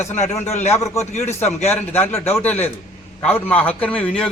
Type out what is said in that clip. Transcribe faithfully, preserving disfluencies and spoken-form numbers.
అటువంటి వాళ్ళు లేబర్ కోర్టుకి ఈడుస్తాం, గ్యారంటీ, దాంట్లో డౌటే లేదు. కాబట్టి మా హక్కును మేము వినియోగ.